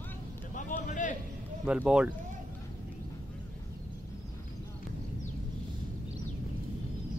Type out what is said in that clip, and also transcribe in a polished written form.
Well bowled.